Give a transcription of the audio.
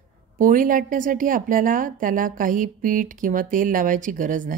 पोळी लाटण्यासाठी आपल्याला त्याला काही पीठ किंवा तेल लावायची गरज नाही.